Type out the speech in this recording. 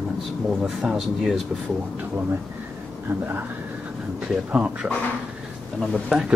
That's more than 1,000 years before Ptolemy and Cleopatra. And on the back